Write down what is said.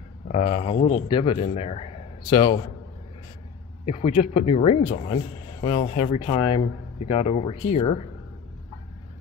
A little divot in there. So if we just put new rings on, well, every time you got over here,